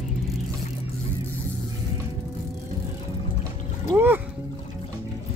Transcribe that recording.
Woo!